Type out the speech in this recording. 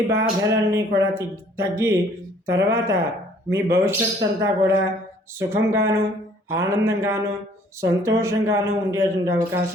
బాధలన్నీ కూడా తగ్గి తర్వాత మీ భవిష్యత్ అంతా కూడా సుఖంగాను, ఆనందంగాను, సంతోషంగాను ఉండేటువంటి అవకాశం.